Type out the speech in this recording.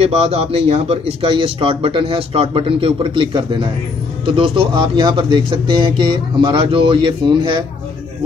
के बाद आपने यहाँ पर इसका ये स्टार्ट बटन है, स्टार्ट बटन के ऊपर क्लिक कर देना है। तो दोस्तों आप यहाँ पर देख सकते हैं कि हमारा जो ये फ़ोन है।